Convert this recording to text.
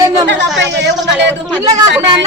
తప్ప ఏముండలేదు. ఇల్లు కాకుండా.